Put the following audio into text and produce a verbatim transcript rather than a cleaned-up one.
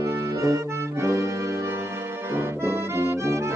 (no speech)